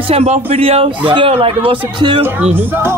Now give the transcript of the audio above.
Send both videos, still like the what's up too.